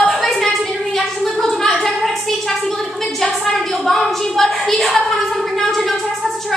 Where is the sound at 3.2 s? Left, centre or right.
Centre.